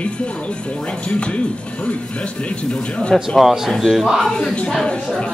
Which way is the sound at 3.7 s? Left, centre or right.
Centre.